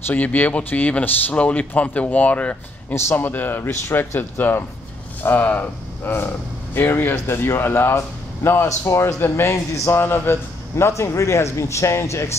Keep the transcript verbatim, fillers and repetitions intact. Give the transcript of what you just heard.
So you'll be able to even slowly pump the water in some of the restricted um, uh, uh, areas that you're allowed. Now, as far as the main design of it, nothing really has been changed.